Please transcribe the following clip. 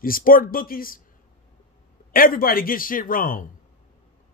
Your sport bookies, everybody gets shit wrong.